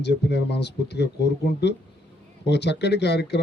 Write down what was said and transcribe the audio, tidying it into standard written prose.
చెప్పి నేను మనస్ఫూర్తిగా కోరుకుంటూ ఒక చక్కటి కార్యక్రమం.